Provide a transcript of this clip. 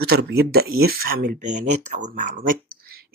بيبدأ يفهم البيانات أو المعلومات.